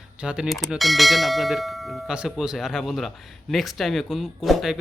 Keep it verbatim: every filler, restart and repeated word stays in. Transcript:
যাতে নিত্য নতুন ডিজাইন আপনাদের কাছে পৌঁছায়। আর হ্যাঁ বন্ধুরা, নেক্সট টাইমে কোন কোন টাইপের।